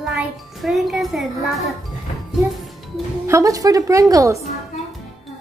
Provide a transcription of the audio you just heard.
Like Pringles and lot of. Yes. How much for the Pringles?